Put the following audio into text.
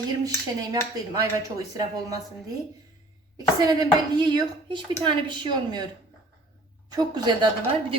20 şişeneyim yaptıydım ayva çok israf olmasın diye. 2 seneden beri yiyor. Hiçbir tane bir şey olmuyor. Çok güzel tadı var. Bir de